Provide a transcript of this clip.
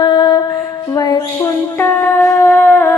Vaikunth.